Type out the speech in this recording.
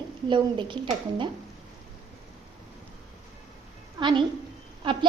लवंग देखील टाकून द्या. आणि आपल्या